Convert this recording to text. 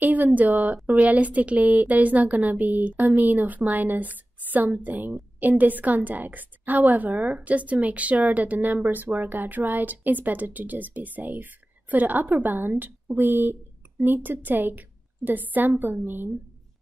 Even though realistically there is not going to be a mean of minus something in this context. However, just to make sure that the numbers work out right, it's better to just be safe. For the upper bound, we need to take the sample mean.